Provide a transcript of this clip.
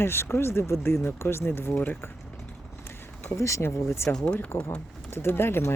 Кожний будинок, кожний дворик. Колишня вулиця Горького. Туди далі.